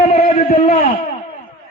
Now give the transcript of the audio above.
జిల్లా.